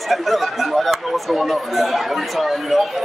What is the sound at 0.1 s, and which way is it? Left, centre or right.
A man's voice, centre.